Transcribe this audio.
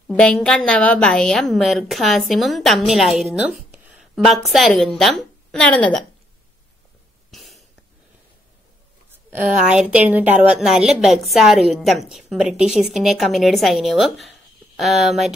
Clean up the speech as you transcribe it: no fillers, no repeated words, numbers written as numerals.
ബംഗാൾ നവാബായ മിർ ഖാസിമും തമ്മിലായിരുന്നു ബക്സാർ യുദ്ധം നടന്നത്. 1764 ബക്സാർ യുദ്ധം ബ്രിട്ടീഷ് ഈസ്റ്റ് ഇന്ത്യ കമ്പനിയുടെ സൈന്യവും മറ്റു